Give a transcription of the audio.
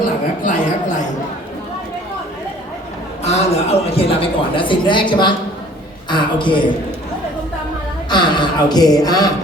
หลังนะไกลฮะไกล เหรอเอาโอเคลาไปก่อนนะสิ่งแรกใช่ไหม โอเค โอเค